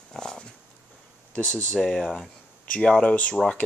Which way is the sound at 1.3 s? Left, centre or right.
Left.